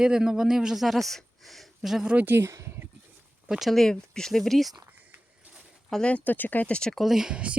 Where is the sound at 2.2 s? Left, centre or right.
Right.